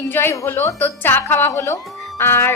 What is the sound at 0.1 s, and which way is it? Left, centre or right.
A woman's voice, left.